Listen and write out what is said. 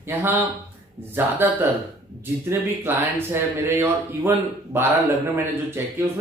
यहाँ ज्यादातर जितने भी क्लाइंट्स हैं मेरे और इवन 12 लग्न मैंने जो चेक किए उसमें।